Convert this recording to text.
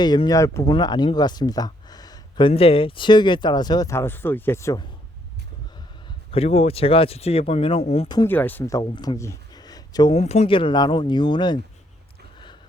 염려할 부분은 아닌 것 같습니다. 그런데 지역에 따라서 다를 수도 있겠죠. 그리고 제가 저쪽에 보면은 온풍기가 있습니다. 온풍기. 저 온풍기를 나눈 이유는